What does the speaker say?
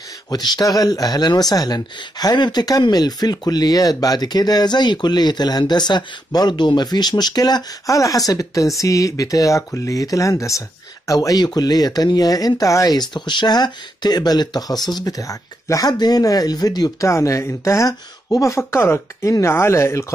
وتشتغل أهلا وسهلا. حابب تكمل في الكليات بعد كده زي كلية الهندسة برضو مفيش مشكلة، على حسب التنسيق بتاع كلية الهندسة أو أي كلية تانية أنت عايز تخشها تقبل التخصص بتاعك. لحد هنا الفيديو بتاعنا انتهى، وبفكرك إن على القناة.